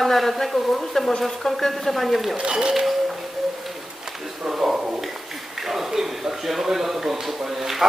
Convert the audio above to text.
Pana radnego Goluzę może o skonkretyzowanie wniosku. Jest protokół. A czy ja mogę dla porządku, panie?